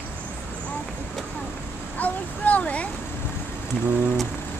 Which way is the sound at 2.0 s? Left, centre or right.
Left.